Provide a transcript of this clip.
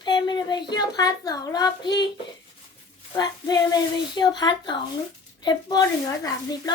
เพลง Special Part 2รอบที่ เพลง Special Part 2 Tempo 130รอบ